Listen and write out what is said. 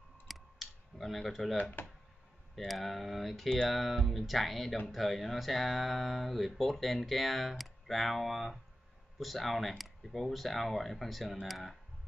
Online controller thì khi mình chạy, đồng thời nó sẽ gửi post lên cái route push out này. Thì push out gọi đến function là.